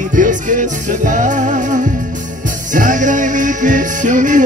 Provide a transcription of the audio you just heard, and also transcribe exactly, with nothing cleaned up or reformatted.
Wioskę sprzed lat. Zagraj mi pieśń o miłości.